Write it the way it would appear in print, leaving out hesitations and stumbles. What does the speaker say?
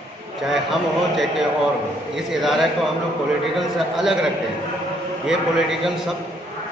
चाहे हम हो चाहे कोई और हो, इस इदारे को हम लोग पॉलिटिकल से अलग रखते हैं। ये पॉलिटिकल सब।